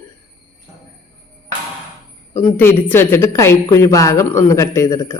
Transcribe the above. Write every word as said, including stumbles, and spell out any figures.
ഒന്ന് തിരിച്ചു വെച്ചിട്ട് കൈക്കുഴി ഭാഗം ഒന്ന് കട്ട് ചെയ്തെടുക്കാം.